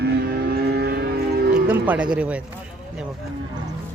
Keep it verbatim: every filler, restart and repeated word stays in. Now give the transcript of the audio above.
एकदम पाड्या गरीब आहेत. हे बघा.